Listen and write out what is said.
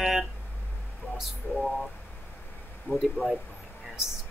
Plus 4 multiplied by s.